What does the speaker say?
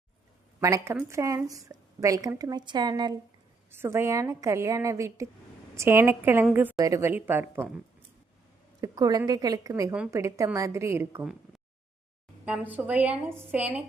வணக்கம் friends, welcome to my channel. சுவையான கல்யாண வீட்டு சேனக்கிழங்கு வறுவல் பார்ப்போம். குழந்தைகளுக்கு மிகவும் பிடித்த மாதிரி இருக்கும். நாம் சுவையான சேனை.